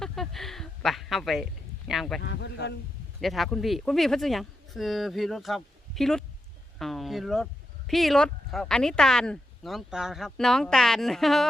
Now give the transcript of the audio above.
ไปเข้าไปย่างไป หาเพิ่นกัน เดี๋ยวถามคุณพี่ คุณพี่เพิ่นชื่อหยัง คือพี่รถครับ พี่รุธอ๋อ พี่รถ พี่รถ ครับ อันนี้ตาล น้องตาลครับ น้องตาล